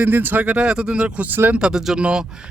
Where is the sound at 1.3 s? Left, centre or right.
Right.